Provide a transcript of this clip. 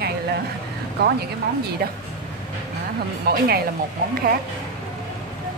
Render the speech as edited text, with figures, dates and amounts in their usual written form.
Ngày là có những cái món gì đâu. Đó, mỗi ngày là một món khác.